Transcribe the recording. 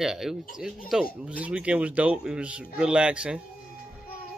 Yeah, it was dope. This weekend was dope. It was relaxing.